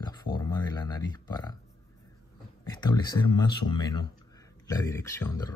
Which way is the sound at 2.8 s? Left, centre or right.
Centre.